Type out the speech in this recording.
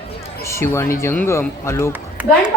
Shivani Jangam, Alok.